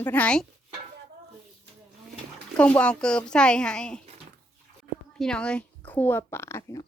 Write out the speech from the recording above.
เพิ่นให้ คงบ่เอาเกิบใส่ให้ พี่น้องเอ้ยครัวป่าพี่น้อง